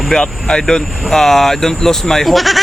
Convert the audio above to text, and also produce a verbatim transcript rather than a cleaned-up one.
But I don't uh, I don't lose my hope.